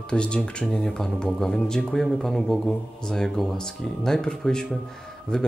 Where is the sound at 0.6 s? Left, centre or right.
Centre.